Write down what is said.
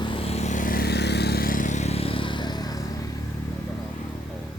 เราก็เอามาห่อ